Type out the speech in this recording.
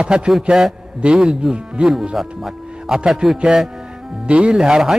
Atatürk'e değil dil uzatmak, Atatürk'e değil herhangi